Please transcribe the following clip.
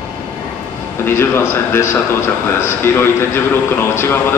20番線列車到着です。黄色い点字ブロックの内側まで。